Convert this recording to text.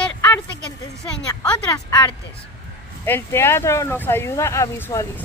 El arte que te enseña otras artes. El teatro nos ayuda a visualizar.